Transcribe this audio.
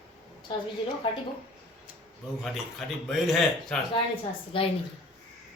છાશ બીજી લો, ખાટી બહુ. બહુ ખાટી ખાટી બૈર હે છાશ. ગાયની છાશ, ગાયની.